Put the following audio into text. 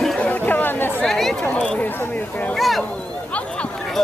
Come on this side. Come over here. Somebody will grab it.